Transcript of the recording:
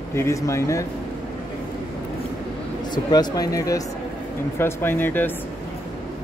Teres minor, supraspinatus, infraspinatus.